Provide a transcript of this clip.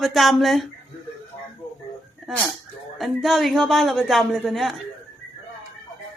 ประจำเลย อ่ะอันชอบวิ่งเข้าบ้านเราประจำเลยตัวเนี้ย